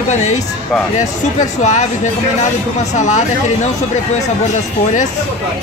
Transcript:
Libanês. Tá. Ele é super suave, recomendado para uma salada, que ele não sobrepõe o sabor das folhas.